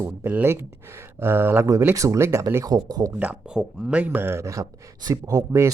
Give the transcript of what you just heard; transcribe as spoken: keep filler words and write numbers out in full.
ศูนย์ เป็นเลข หลักหน่วยเป็นเลข ศูนย์ เลขดับเป็นเลข หก หก ดับ หก ไม่มานะครับ สิบหก เม